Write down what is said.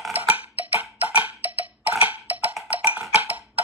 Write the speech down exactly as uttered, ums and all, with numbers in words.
(no speech)